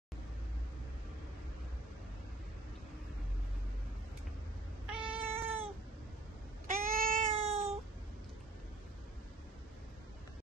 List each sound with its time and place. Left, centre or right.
5.0 s cat: centre
6.7 s cat: right